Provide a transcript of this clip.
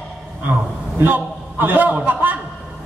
อ้าว จบเอาเลิกกลับบ้าน